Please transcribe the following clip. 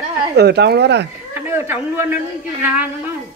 Ở trong luôn à? Hắn ở trong luôn, hắn không chịu ra nữa.